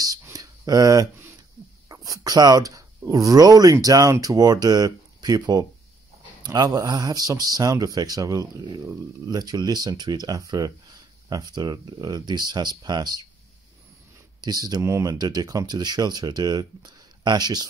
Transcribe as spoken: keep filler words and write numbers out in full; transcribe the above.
Uh, cloud rolling down toward the people. I have some sound effects. I will let you listen to it after, after uh, this has passed. This is the moment that they come to the shelter. The ash is